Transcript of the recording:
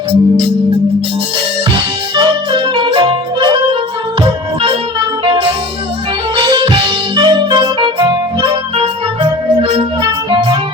(no speech)